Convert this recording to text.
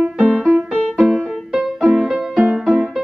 (no speech)